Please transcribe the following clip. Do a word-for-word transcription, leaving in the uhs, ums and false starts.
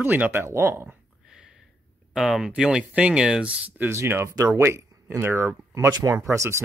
Really not that long. Um, the only thing is, is, you know, their weight, and they're a much more impressive snake.